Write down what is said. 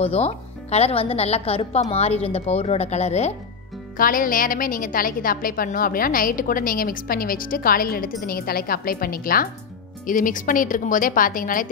போதும். கலர் வந்து நல்லா கருப்பாக மாறிடும் இந்த பவுடரோட கலரு. காலையில் நேரமே நீங்கள் தலைக்கு இதை அப்ளை பண்ணணும் அப்படின்னா நைட்டு கூட நீங்கள் மிக்ஸ் பண்ணி வச்சுட்டு காலையில் எடுத்து இதை நீங்கள் தலைக்கு அப்ளை பண்ணிக்கலாம். இது மிக்ஸ் பண்ணிகிட்டு இருக்கும்போதே பார்த்தீங்கனாலே.